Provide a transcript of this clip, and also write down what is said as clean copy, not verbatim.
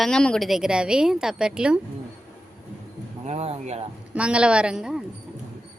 గంగమ్మ గుడి దగ్గర అవి తప్పెట్లు. మంగళవారంగా.